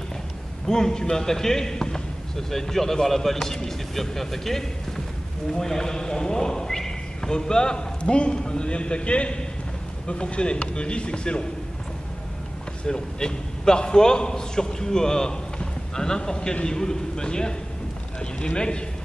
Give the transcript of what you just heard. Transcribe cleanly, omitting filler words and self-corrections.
Boum, tu mets un taquet. Ça va être dur d'avoir la balle ici, mais il s'est déjà pris un taquet. Au moins, il n'y a rien sur moi. Je repars, boum, un deuxième taquet. Ça peut fonctionner. Ce que je dis, c'est que c'est long. C'est long. Et parfois, surtout à n'importe quel niveau de toute manière, il y a des mecs.